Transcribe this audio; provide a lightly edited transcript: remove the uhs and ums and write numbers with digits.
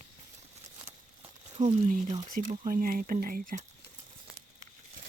ห่มนี่ดอกสิบ่ค่อยใหญ่ปานใดจ้ะ